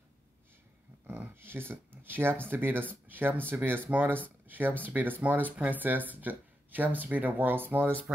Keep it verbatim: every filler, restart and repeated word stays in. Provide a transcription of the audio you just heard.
Uh, she's a, she happens to be the she happens to be the smartest she happens to be the smartest princess. She happens to be the world's smartest princess.